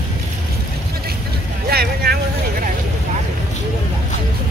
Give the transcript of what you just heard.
ใหญ่มาย่างมาทางนี้ก็ได้.